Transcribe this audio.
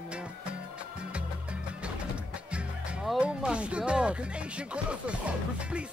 Oh my God. An ancient colossus with fleece.